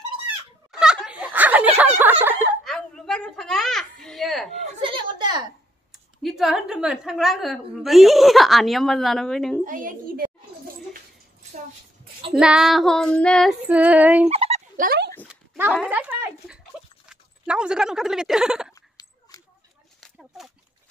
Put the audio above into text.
आं उलुबारियाव थाङा बियो। सोर लेंहरदों? नितुआ होनदोंमोन थांला आङो उलुबारियाव। आनिया मा जाना फैदों? ना हमनोसै। ना हमनोसै। ना हमजोग्रा नुखादोंलै बेथो।